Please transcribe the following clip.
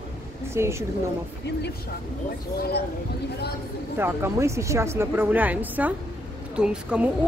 Все ищут гномов. Він лівша. Так, а мы сейчас направляемся к Тумскому.